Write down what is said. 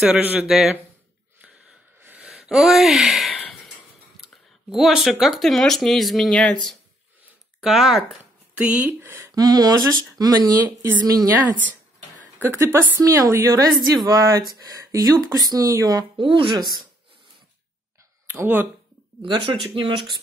ТРЖД. Ой. Гоша, как ты можешь мне изменять? Как ты можешь мне изменять? Как ты посмел ее раздевать, юбку с нее? Ужас. Вот, горшочек немножко.